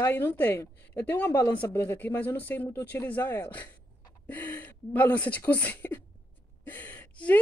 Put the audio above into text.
E não tenho. Eu tenho uma balança branca aqui, mas eu não sei muito utilizar ela. Balança de cozinha.